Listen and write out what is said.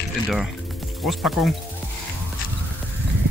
In der Großpackung.